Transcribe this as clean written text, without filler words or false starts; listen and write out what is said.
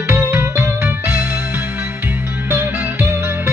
(no speech)